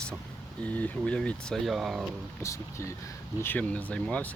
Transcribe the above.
І уявіть, це я по суті нічим не займався.